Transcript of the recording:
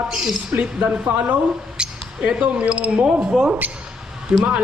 Split than follow. Ito yung Movo, yung mga